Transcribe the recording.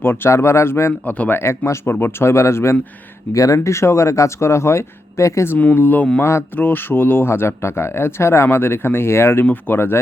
পর চারবার আসবেন অথবা এক মাস পর পর ছয়বার আসবেন। গ্যারান্টি সহকারে কাজ করা হয়। প্যাকেজ মূল্য মাত্র 16,000 টাকা। এছাড়া আমাদের এখানে হেয়ার রিমুভ করা যায়।